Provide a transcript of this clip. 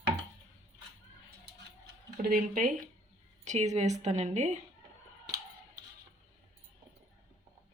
ఇప్పుడు దీనిపై చీజ్ వేస్తానండి.